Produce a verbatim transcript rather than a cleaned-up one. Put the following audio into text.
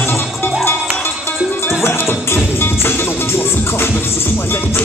The wrath of King taking over your circumference is one that.